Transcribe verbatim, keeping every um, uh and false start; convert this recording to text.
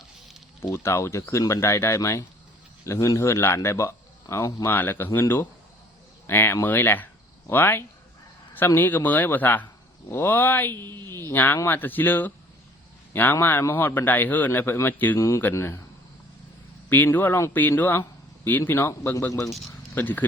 ปู่เต่าจะขึ้นบันไดได้ไหม แล้วหื้นเฮิรนหลานได้บ่เอามาแล้วก็หื้นดู แอะเหมยแหละไว้ ซ้ำนี้ก็เหมยบ่ซะโอ้ย ยางมาแต่สิเลอ ยางมามาฮอดบันไดเฮิรนแล้วเพิ่นมาจึงกันน่ะ ปีนดูลองปีนดูเอาปีนพี่น้องเบิ่งเบิ่งเบิ่งเพิ่นสิขึ้น